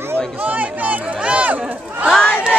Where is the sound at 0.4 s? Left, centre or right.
Right.